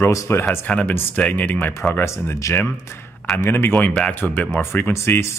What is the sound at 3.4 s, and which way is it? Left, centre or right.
Speech, left.